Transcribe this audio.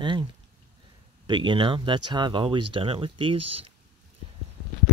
Dang. But you know, that's how I've always done it with these.